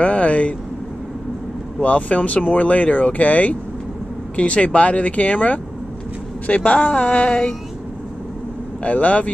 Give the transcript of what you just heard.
Right. Well, I'll film some more later, okay? Can you say bye to the camera? Say bye. I love you.